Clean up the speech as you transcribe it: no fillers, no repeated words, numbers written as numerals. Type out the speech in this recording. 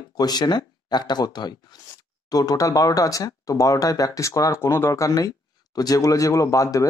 কোশ্চেনে একটা করতে হয়। তো টোটাল 12টা আছে, তো 12টায় প্র্যাকটিস করার কোনো দরকার নেই। তো যেগুলো যেগুলো বাদ দেবে।